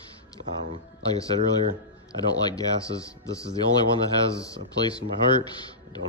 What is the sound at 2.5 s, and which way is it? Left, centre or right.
A man's voice, centre.